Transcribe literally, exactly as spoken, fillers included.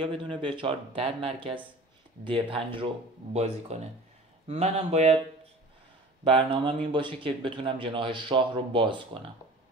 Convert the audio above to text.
بدون بی چهار در مرکز دی پنج رو بازی کنه. منم باید برنامه این باشه که بتونم جناح شاه رو باز کنم.